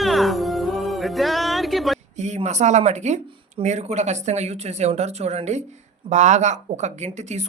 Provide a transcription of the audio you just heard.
ఈ మసాలా మటుకి మీరు కూడా ఖచ్చితంగా యూజ్ చేసే ఉంటారు. చూడండి, బాగా ఒక గంటి.